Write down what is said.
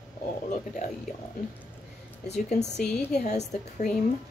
Oh, look at that yawn. As you can see, he has the cream.